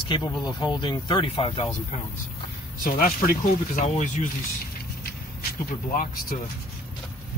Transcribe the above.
Capable of holding 35,000 pounds. So that's pretty cool because I always use these stupid blocks to